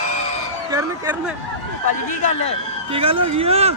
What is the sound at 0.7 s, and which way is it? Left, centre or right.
Speech, centre.